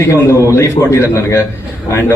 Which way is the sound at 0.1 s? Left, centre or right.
Left.